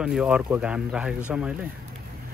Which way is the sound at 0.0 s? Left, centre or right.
Centre.